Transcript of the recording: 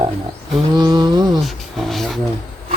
5 6 โมง.